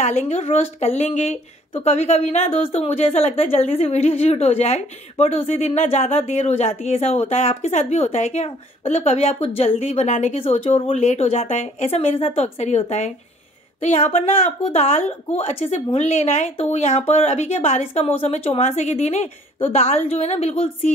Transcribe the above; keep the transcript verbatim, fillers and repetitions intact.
डालेंगे और रोस्ट कर लेंगे। तो कभी कभी ना दोस्तों मुझे ऐसा लगता है जल्दी से वीडियो शूट हो जाए, बट उसी दिन ना ज़्यादा देर हो जाती है। ऐसा होता है, आपके साथ भी होता है क्या? मतलब कभी आपको जल्दी बनाने की सोचो और वो लेट हो जाता है, ऐसा मेरे साथ तो अक्सर ही होता है। तो यहाँ पर ना आपको दाल को अच्छे से भून लेना है। तो यहाँ पर अभी क्या बारिश का मौसम है, चौमासे के दिन है, तो दाल जो है ना बिल्कुल सी।